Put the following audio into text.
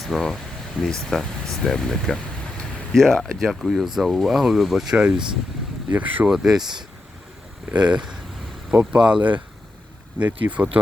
Міста Стебника. Я дякую за увагу, вибачаюсь, якщо десь попали не ті фотографії.